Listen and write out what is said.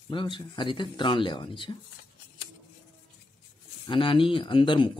બરાબર છે? આ રીતે ત્રણ લેવાની છે અને આની અંદર મૂકવાની.